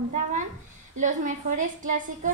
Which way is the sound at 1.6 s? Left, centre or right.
Right.